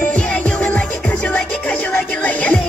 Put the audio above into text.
Yeah, you will like it 'cause you like it 'cause you like it like it.